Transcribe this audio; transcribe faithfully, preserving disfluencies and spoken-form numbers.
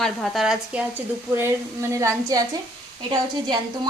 আর ভাত। আর আজকে আছে দুপুরের মানে লাঞ্চে আছে, এটা হচ্ছে জ্যান্ত।